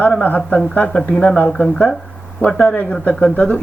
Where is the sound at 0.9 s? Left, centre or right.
Centre.